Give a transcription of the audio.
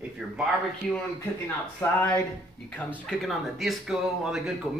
If you're barbecuing, cooking outside, you come cooking on the disco, all the good.